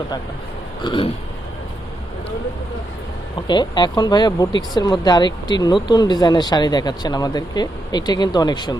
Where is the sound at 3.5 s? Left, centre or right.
Centre.